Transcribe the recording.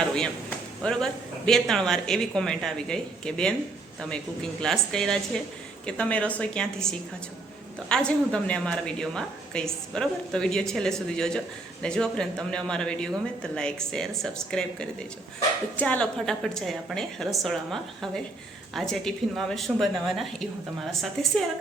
સારું એમ, બરોબર. બે ત્રણ વાર એવી કોમેન્ટ આવી ગઈ કે બેન, તમે કુકિંગ ક્લાસ કર્યા છે કે તમે રસોઈ ક્યાંથી શીખા છો? તો આજે હું તમને અમારા વિડીયોમાં કહીશ, બરોબર? તો વિડીયો છેલ્લે સુધી જોજો અને જો ફ્રેન્ડ, તમને અમારા વિડીયો ગમે તો like, share, subscribe કરી દેજો. તો ચાલો, ફટાફટ જાય આપણે રસોડામાં. હવે આજે ટિફિનમાં અમે શું બનાવવાના એ હું તમારા સાથે શેર.